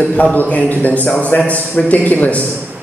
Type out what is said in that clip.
The public and to themselves. That's ridiculous.